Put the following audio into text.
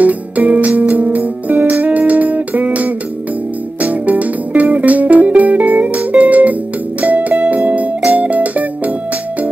(no speech)